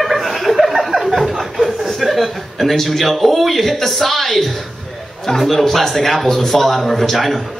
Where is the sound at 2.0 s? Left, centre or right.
Centre.